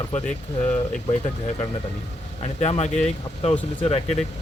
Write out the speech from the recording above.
मार्फत एक बैठक जाहीर करण्यात आली आणि त्यामागे एक हप्ता वसुलीचं रॅकेट एक.